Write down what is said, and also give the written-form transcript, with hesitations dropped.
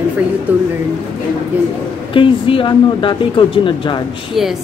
For you to learn. Yun. KZ, ano, dati ikaw ginajudge. Yes.